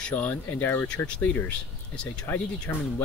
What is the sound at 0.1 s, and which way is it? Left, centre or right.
Speech, left.